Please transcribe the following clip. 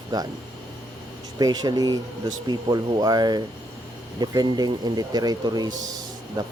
God, especially those people who are defending in the territories, the